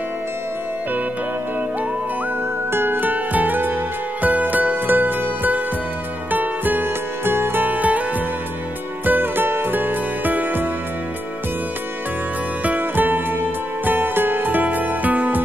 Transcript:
(no speech)